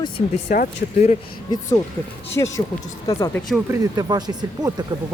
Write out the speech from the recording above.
74%. Ще що хочу сказати, якщо ви прийдете в ваше сільпо, таке буває.